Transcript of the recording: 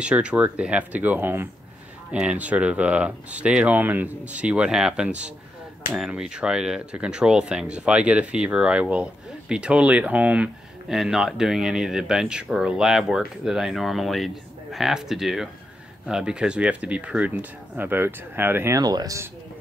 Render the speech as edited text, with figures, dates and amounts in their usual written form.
Research work, they have to go home and sort of stay at home and see what happens. And we try to control things. If I get a fever, I will be totally at home and not doing any of the bench or lab work that I normally have to do because we have to be prudent about how to handle this.